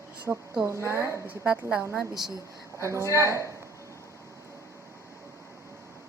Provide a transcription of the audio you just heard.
শক্তও না, বেশি পাতলাও না, বেশি ঘনও না।